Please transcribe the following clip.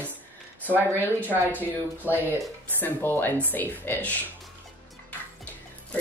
So I really try to play it simple and safe-ish. For